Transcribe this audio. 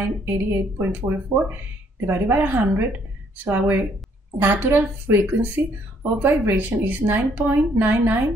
988.44 divided by 100. So our natural frequency of vibration is 9.99.